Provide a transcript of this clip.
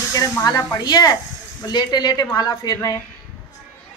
कह रहे माला पड़ी है, लेटे लेटे माला फेर रहे हैं।